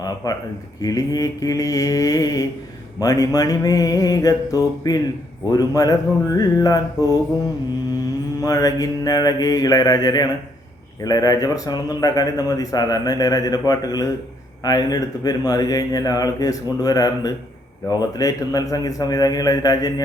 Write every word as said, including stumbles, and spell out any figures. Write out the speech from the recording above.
ആ പാ കിളിയേ കിളിയേ മണിമണി മേഘത്തോപ്പിൽ ഒരു മലർന്നുള്ളാൻ പോകും അഴകിനഴകേ, ഇളയരാജയുടെയാണ്. ഇളയരാജ പ്രശ്നങ്ങളൊന്നും ഉണ്ടാക്കാണ്ടിരുന്നാൽ മതി. സാധാരണ ഇളയരാജയുടെ പാട്ടുകൾ ആരെങ്കിലും എടുത്ത് പെരുമാറി കഴിഞ്ഞാൽ ആൾ കേസ് കൊണ്ടുവരാറുണ്ട്. ലോകത്തിലെ ഏറ്റവും നല്ല സംഗീത സംവിധായകൻ ഇളയരാജ തന്നെയാണ്.